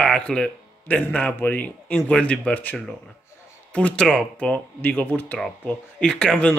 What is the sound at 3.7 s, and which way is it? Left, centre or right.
Speech, centre.